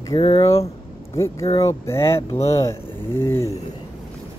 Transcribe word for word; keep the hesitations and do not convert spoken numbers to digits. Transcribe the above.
Girl, good girl, bad blood. Ew.